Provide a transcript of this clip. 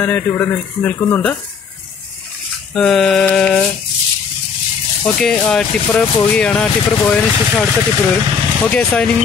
ഇവിടെ നിൽക്കുന്നുണ്ട്. ഓക്കെ, ആ ടിപ്പർ പോവുകയാണ്. ആ ടിപ്പർ പോയതിന് ശേഷം അടുത്ത ടിപ്പർ വരും. Okay, signing.